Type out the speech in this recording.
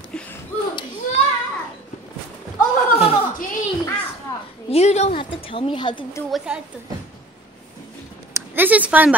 Oh, jeez. You don't have to tell me how to do what I do. This is fun.